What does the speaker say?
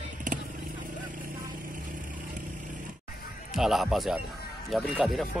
Olha lá, rapaziada. E a brincadeira foi.